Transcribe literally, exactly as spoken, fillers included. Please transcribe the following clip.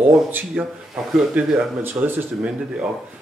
Årtier har kørt det der med Tredje Testamente derop.